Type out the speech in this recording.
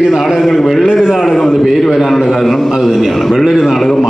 ഈ നാടകങ്ങൾ വെള്ളരി നാടകം എന്ന് പേര് വരാനുള്ള കാരണം അത് തന്നെയാണ്. വെള്ളരി നാടകം.